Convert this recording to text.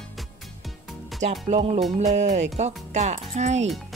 จับลงหลุมเลยก็กะให้